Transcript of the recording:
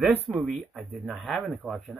This movie I did not have in the collection.